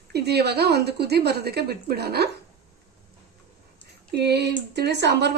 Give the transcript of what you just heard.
ಇದು ಇವಾಗ ಒಂದು ಕುದಿ ಬರೋದಕ್ಕೆ ಬಿಟ್ಬಿಡೋಣ. ಈ ತಿಳಿ ಸಾಂಬಾರು.